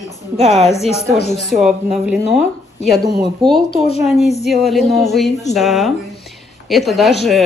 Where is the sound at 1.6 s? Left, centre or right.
Centre.